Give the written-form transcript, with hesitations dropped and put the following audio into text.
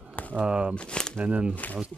And then I was